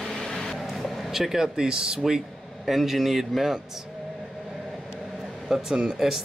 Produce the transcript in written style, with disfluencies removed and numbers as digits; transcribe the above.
Check out these sweet engineered mounts. That's an S.